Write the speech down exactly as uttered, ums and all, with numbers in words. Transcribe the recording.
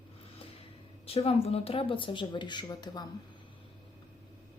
Чи вам воно треба, це вже вирішувати вам.